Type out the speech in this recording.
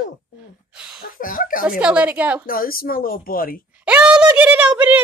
Let's go let it go. No, this is my little buddy. Oh, look at it opening.